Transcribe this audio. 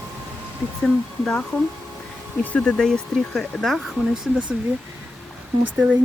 Під цим дахом. І всюди, де є стріхи дах, вони всюди собі мостили.